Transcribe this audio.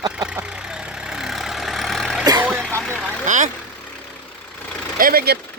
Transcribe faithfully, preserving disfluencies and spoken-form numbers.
โอ้ยังทำไม่ไหว ฮะ เอ๊ะไปเก็บ